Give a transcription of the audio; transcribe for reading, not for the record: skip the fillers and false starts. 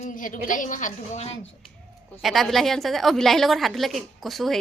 সেইটো বিলাহী মই হাত ধুবৰ কাৰণে আনিছোঁ। এটা বিলাহী আনিছে যে, অ' বিলাহীৰ লগত হাত ধুলে কি কচু হেৰি।